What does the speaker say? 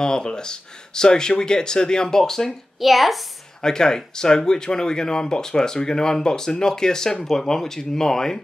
Marvellous. So, shall we get to the unboxing? Yes. Okay, so which one are we going to unbox first? Are we going to unbox the Nokia 7.1, which is mine?